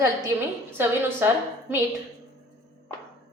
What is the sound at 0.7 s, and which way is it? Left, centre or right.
A woman's voice, centre.